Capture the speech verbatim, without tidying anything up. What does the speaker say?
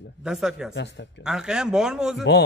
Доставка si. Доставка. Anaqa ham bormi o'zi? Bor.